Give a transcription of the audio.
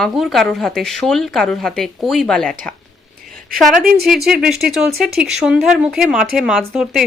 মাগুর, কারোর হাতে শোল, কারোর হাতে কই বা ল্যাঠা। সারাদিন ঝিরঝির বৃষ্টি চলছে। ঠিক সন্ধ্যার মুখে মাঠে মাছ ধরতে।